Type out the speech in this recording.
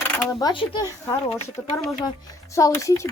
Але бачите, хороше. Тепер можна Сало Сіті.